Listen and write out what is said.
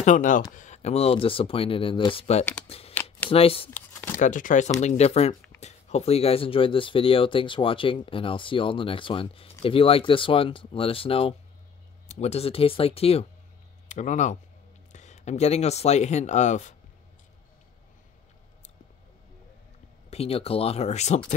Don't know. I'm a little disappointed in this, but it's nice. Got to try something different. Hopefully you guys enjoyed this video. Thanks for watching, and I'll see you all in the next one. If you like this one, let us know. What does it taste like to you? I don't know. I'm getting a slight hint of pina colada or something.